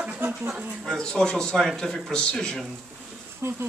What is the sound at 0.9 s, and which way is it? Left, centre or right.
Speech, centre.